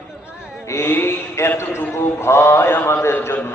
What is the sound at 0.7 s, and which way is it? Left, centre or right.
A man's voice, left.